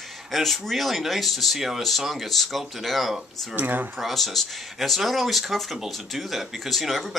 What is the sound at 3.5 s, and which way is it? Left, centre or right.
Speech, right.